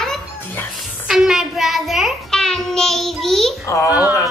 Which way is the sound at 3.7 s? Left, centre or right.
Left.